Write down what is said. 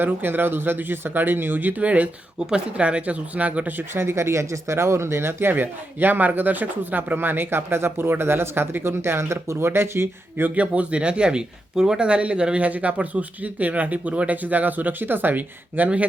केंद्रावर दुसऱ्या दिवशी सकाळी नियोजित वेळेस उपस्थित राहण्याच्या सूचना गट शिक्षणाधिकारी यांच्या स्तरावरून देण्यात याव्या. या मार्गदर्शक सूचनाप्रमाणे कापडाचा पुरवठा झाल्यास खात्री करून त्यानंतर पुरवठ्याची योग्य पोच देण्यात यावी. पुरवठा झालेले गणवेशाचे कापड सुस्थितीत ठेवण्यासाठी पुरवठ्याची जागा सुरक्षित असावी. गणवेशाचे.